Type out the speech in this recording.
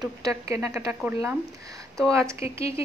টুকটাক কেনাকাটা করলাম। তো আজকে কি কি